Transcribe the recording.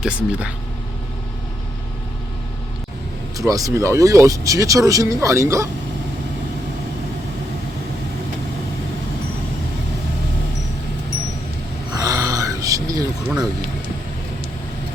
겠습니다. 들어왔습니다. 여기 지게차로 싣는 거 아닌가? 아, 싣는 게 좀 그러네 여기.